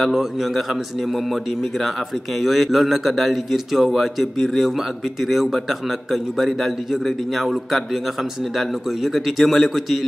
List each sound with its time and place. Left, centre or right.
0.0 s a man's voice: centre